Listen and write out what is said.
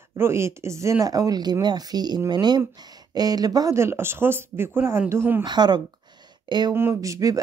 رؤية الزنا أو الجماع في المنام لبعض الأشخاص بيكون عندهم حرج ومش بيبقى.